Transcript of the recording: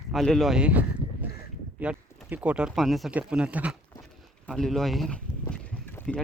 आलेलो आहे. या हे कोठार पाहण्यासाठी आपण आता आलेलो आहे. या.